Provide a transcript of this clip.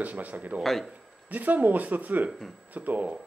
しましたけど、はい、実はもう一つ、ちょっと。